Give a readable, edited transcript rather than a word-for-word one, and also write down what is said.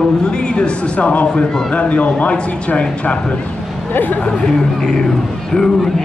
Leaders to start off with, but then the almighty change happened. And who knew? Who knew?